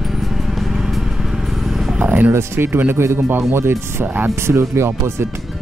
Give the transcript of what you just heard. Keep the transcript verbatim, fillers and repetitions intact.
என்னோடய ஸ்ட்ரீட் ட்வின்னுக்கும் இதுக்கும் பார்க்கும்போது it's absolutely opposite.